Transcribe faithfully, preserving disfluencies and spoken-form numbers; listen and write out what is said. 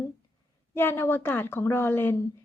ยานอวกาศของลอเรน